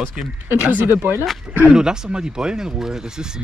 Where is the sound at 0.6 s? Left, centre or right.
Right.